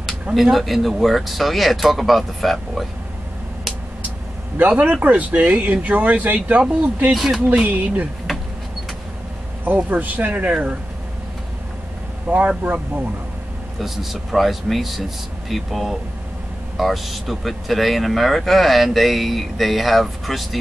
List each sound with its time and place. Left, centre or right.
0.0 s speech: centre
4.6 s a man's voice: right
7.2 s speech: centre
7.5 s speech: right
8.3 s a sound: centre
9.8 s speech: right
12.3 s speech: right
13.7 s speech: centre